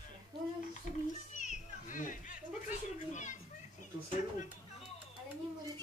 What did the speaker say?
Możesz już sobie iść? Nie. No bo coś robimy. No to se rób. Ale nie możecie.